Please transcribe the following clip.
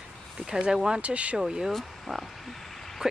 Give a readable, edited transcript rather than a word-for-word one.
Because I want to show you, well, quick.